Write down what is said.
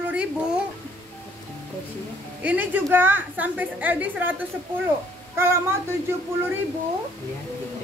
Ribu. Ini juga sampai LD 110. Kalau mau 70.000.